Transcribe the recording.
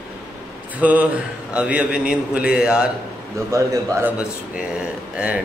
तो अभी अभी नींद खुली है यार, दोपहर के 12 बज चुके हैं। एंड।